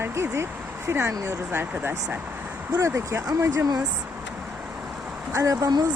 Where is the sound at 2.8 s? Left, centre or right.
Right.